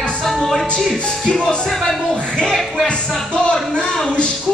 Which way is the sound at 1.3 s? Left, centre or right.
Left.